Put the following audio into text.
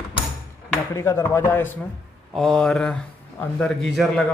लकड़ी का दरवाज़ा है इसमें और अंदर गीजर लगा।